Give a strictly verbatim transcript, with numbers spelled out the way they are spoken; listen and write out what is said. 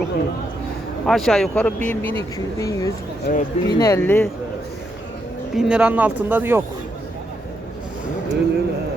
Çok iyi. Aşağı yukarı bin, bin iki yüz, bin yüz, bin elli, bin liranın altında da yok. Öyle öyle.